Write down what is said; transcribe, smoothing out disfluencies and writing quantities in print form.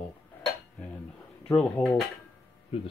And drill a hole through the